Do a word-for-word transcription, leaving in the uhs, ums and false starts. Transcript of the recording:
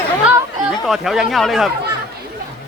ยังต่อแถวยังเงาเลยครับ